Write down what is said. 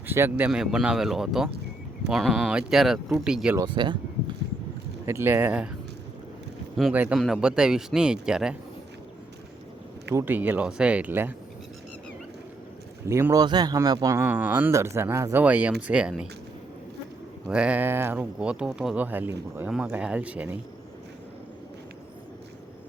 Check dam એ બનાવેલો હતો, પણ અત્યારે તૂટી ગયેલો છે, એટલે હું કંઈ તમને બતાવીશ નહીં અત્યારે. તૂટી ગયેલો છે એટલે. લીમડો છે સામે, પણ અંદર છે ના જવાય એમ છે નહીં. હવે હારું ગોતો તો જોહે લીમડો, એમાં કાંઈ હાલશે નહીં.